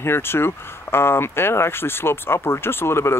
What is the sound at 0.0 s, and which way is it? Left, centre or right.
Speech, left.